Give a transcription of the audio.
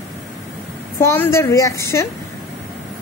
Form the reaction.